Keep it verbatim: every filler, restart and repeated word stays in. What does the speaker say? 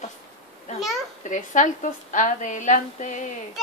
No. Tres saltos adelante.